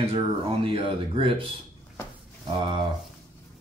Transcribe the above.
Are on the grips.